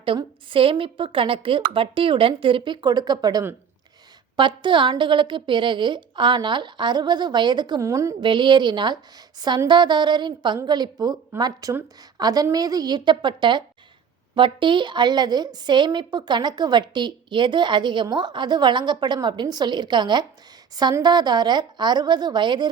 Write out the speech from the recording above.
மட்டும் சேமிப்பு கணக்கு வட்டியுடன் திருப்பி கொடுக்கப்படும். 10 ஆண்டுகளுக்கு பிறகு, ஆனால் 60 வயதுக்கு முன் வெளியேறினால் சந்தாதாரரின் பங்களிப்பு மற்றும் அதன் மீது ஈட்டப்பட்ட வட்டி அல்லது சேமிப்பு கணக்கு வட்டி எது அதிகமோ அது வழங்கப்படும் அப்படின்னு சொல்லியிருக்காங்க. சந்தாதாரர் 60 வயதிற்கு.